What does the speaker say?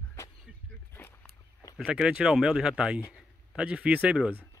Ele tá querendo tirar o mel do jataí. Tá difícil, hein, Brosa?